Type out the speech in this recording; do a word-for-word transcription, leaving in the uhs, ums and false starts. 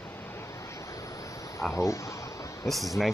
I hope. This is nice.